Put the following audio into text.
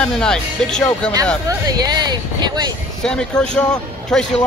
Tonight, big show coming up. Absolutely, yay. Can't wait. Sammy Kershaw, Tracy.